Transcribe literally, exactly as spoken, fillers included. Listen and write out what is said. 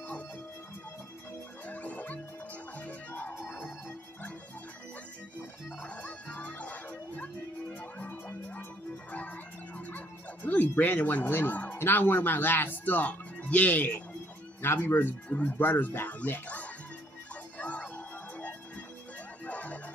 Really, Brandon wasn't winning, and I wanted my last star. Yeah. Now be, be Brothers battle next.